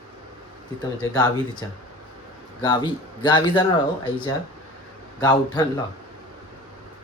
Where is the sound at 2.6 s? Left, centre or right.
Centre.